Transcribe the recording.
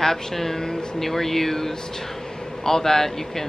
Captions, new or used, all that. You can